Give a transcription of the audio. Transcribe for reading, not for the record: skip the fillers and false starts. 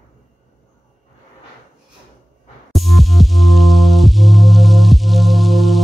(no speech)